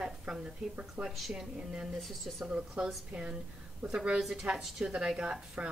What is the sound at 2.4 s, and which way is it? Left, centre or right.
A woman's voice, centre.